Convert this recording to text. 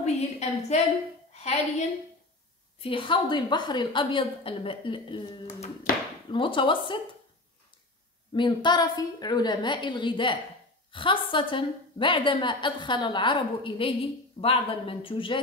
به الأمثال حاليا في حوض البحر الأبيض المتوسط من طرف علماء الغذاء، خاصة بعدما أدخل العرب إليه بعض المنتوجات.